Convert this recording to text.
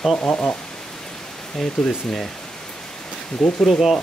ですね、GoPro が。